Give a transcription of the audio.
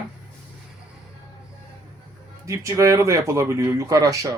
Dipçik ayarı da yapılabiliyor yukarı aşağı.